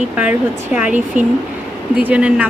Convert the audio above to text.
আর হচ্ছে আরিফিন, দুজনের নাম।